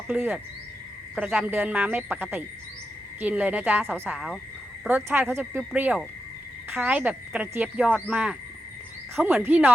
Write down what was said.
เลือด ประจำเดือนมาไม่ปกติ กินเลยนะจ๊ะสาวๆ รสชาติเขาจะเปรี้ยวๆ คล้ายแบบกระเจี๊ยบยอดมาก เขาเหมือนพี่น้อง